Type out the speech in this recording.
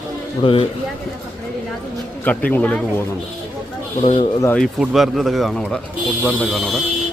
ഇവിടെ ഒരു കട്ടിങ് ഉള്ളിലേക്ക് പോകുന്നുണ്ട്. ഇവിടെ ഇതാ ഈ ഫുഡ് ബാറിന്റെ ഇതൊക്കെ കാണാം ഇവിടെ. ഫുഡ് ബാറിന്റെ കാണാം ഇവിടെ.